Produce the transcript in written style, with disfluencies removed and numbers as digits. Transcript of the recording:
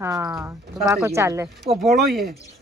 हाँ, तो बाको चाले। वो भोलो ही है।